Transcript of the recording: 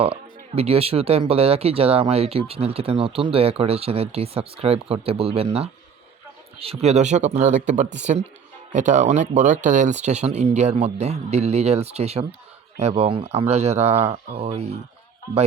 Video শুরুতে আমি বলে রাখি, যারা আমার ইউটিউব চ্যানেলটিতে নতুন, দয়া করে চ্যানেলটি সাবস্ক্রাইব করতে ভুলবেন না। সুপ্রিয় দর্শক, আপনারা দেখতে পারতেছেন এটা অনেক বড় একটা রেল স্টেশন ইন্ডিয়ার মধ্যে, দিল্লি রেল স্টেশন। এবং আমরা যারা ওই